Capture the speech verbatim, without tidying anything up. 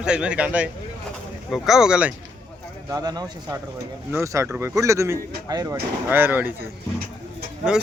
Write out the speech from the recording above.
Size मध्ये कांदा आहे भाऊ, का भाव गेलाय? दादा, नऊशे साठ रुपये गेले. नऊ साठ रुपये. कुठले तुम्ही? आयरवाडी. आयरवाडीचे. नऊ.